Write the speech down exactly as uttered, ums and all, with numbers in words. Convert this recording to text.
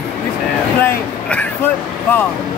We play football.